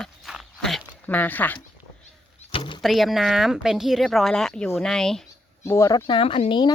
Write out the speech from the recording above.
อ่ะมาค่ะ เตรียมน้ำเป็นที่เรียบร้อยแล้วอยู่ในบัวรดน้ำอันนี้นะ